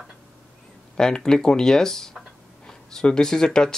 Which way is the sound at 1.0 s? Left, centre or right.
Centre.